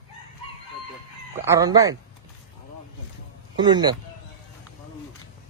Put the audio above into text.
আর ভাই শুনুন না।